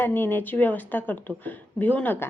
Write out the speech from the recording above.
नेण्याची व्यवस्था करतो. भिऊ नका.